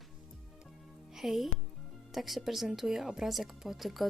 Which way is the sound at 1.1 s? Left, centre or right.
Centre.